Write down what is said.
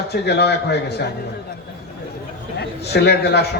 জেলাও এক হয়ে গেছে। সিলেট জেলা।